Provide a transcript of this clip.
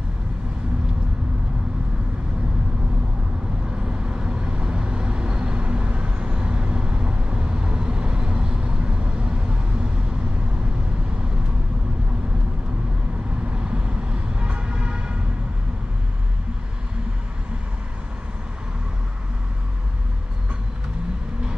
(no speech)